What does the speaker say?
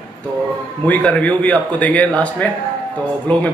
तो मूवी का रिव्यू भी आपको देंगे लास्ट में, तो ब्लॉग में।